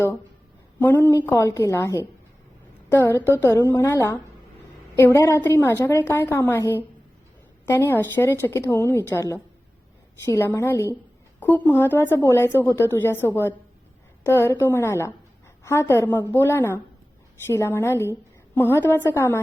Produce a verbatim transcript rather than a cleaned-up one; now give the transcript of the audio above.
म्हणून मी कॉल केला आहे. तर तो तरुण म्हणाला, एवढ्या रात्री माझ्याकडे काय काम आहे? त्याने आश्चर्यचकित होऊन विचारलं. शीला म्हणाली, खूप महत्त्वाचं बोलायचं होतं तुझ्यासोबत. तर तो म्हणाला, हा तर मग बोला ना. शीला म्हणाली, महत्त्वाचं काम.